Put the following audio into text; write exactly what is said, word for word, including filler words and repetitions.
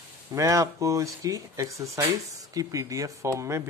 मैं आपको इसकी एक्सरसाइज की P D F form में।